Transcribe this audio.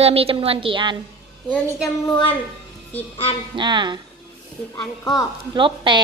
รือมีจำนวนกี่อัน เรือมีจำนวน10 อัน 10 อันก็ ลบ